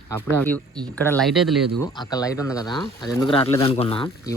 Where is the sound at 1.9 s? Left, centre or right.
Centre.